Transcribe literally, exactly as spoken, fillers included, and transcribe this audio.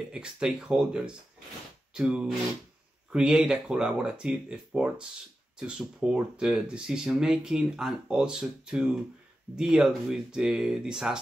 stakeholders to create a collaborative efforts to support uh, decision making and also to deal with the disaster.